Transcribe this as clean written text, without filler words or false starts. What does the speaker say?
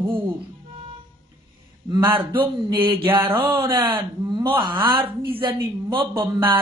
مردم نگرانند، ما حرف می‌زنیم، ما با.